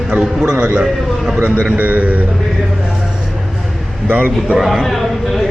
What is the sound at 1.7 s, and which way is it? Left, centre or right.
Speech, right.